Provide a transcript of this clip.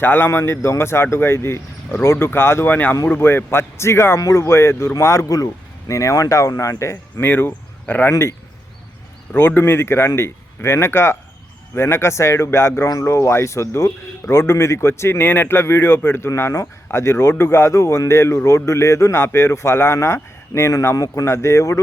చాలామంది దొంగసాటుగా ఇది రోడ్డు కాదు అని అమ్ముడు పోయే, పచ్చిగా అమ్ముడు పోయే దుర్మార్గులు. నేనేమంటా ఉన్నా అంటే మీరు రండి, రోడ్డు మీదకి రండి. వెనక సైడు బ్యాక్గ్రౌండ్లో వాయిస్ వద్దు, రోడ్డు మీదకి వచ్చి నేను ఎట్లా వీడియో పెడుతున్నానో అది రోడ్డు కాదు, వందేళ్ళు రోడ్డు లేదు, నా పేరు ఫలానా, నేను నమ్ముకున్న దేవుడు.